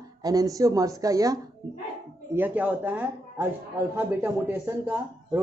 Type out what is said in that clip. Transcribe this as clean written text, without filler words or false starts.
Enantiomers का यह क्या होता है, alpha beta mutation का।